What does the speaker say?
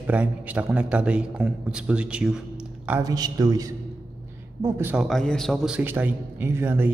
Prime está conectado aí com o dispositivo A22. Bom, pessoal, aí é só você estar aí enviando aí.